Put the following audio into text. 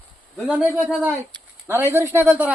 দুজনে কথা যায়, নারাই করিস না কল তোরা।